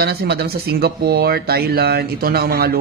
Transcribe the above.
Na si Madam sa Singapore, Thailand. Ito na ang mga